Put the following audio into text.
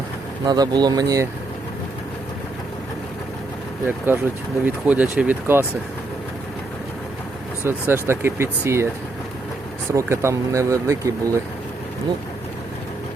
Надо було мені, як кажуть, не відходячи від каси, все це ж таки підсіять. Сроки там невеликі були. Ну,